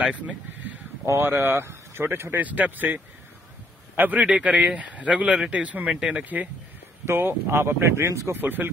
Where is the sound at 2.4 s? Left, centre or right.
Right.